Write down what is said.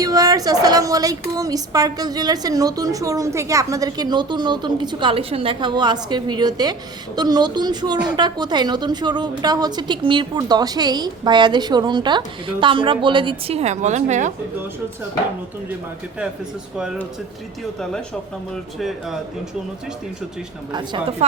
Viewers, আসসালামু আলাইকুম। Sparkle জুয়েলার্সের নতুন শোরুম থেকে আপনাদেরকে নতুন নতুন কিছু কালেকশন দেখাবো আজকের ভিডিওতে। তো নতুন শোরুমটা কোথায়? নতুন শোরুমটা হচ্ছে ঠিক মিরপুর 10-এই ভাইয়াদের শোরুমটা। তো আমরা বলে দিচ্ছি, হ্যাঁ বলেন ভাইয়া। মিরপুর 10 হচ্ছে আপনার নতুন যে মার্কেটটা, এফএসএস স্কোয়ারের হচ্ছে তৃতীয় তলায়, শপ নাম্বার হচ্ছে 329, 330 নাম্বার। আচ্ছা, তো।